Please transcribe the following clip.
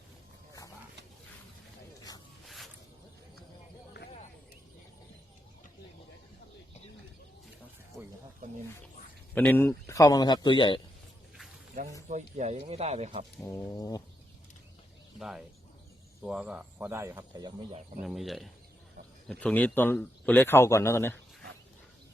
ปุ๋ยนะครับปลานิล ปลานิลเข้ามาไหมครับ ตัวใหญ่ ยังตัวใหญ่ยังไม่ได้เลยครับ โอ้ ได้ ตัวก็พอได้อยู่ครับ แต่ยังไม่ใหญ่ครับ ยังไม่ใหญ่ ช่วงนี้ตัวเล็กเข้าก่อนนะตอนนี้